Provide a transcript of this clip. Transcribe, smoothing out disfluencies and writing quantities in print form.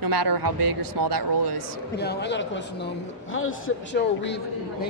No matter how big or small that role is. Yeah, I got a question. How does Cheryl Reeve